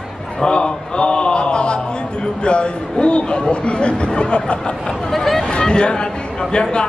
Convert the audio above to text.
Rokok. Apalagi diludahi. Nggak boleh. Biar nggak.